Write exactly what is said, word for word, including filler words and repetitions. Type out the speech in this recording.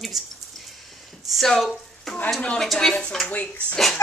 He was, so, do I've known about we, do we it for weeks.